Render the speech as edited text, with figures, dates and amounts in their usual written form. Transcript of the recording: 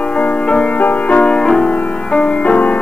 (no speech)